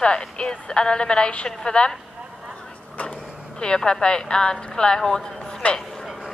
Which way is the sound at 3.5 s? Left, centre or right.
Centre.